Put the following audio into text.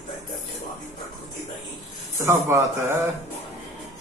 करने वाली प्रकृति नहीं। क्या बात है।